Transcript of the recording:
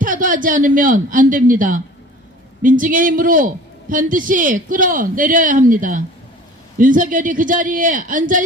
타도하지 않으면 안 됩니다. 민중의 힘으로 반드시 끌어내려야 합니다. 윤석열이 그 자리에 앉아.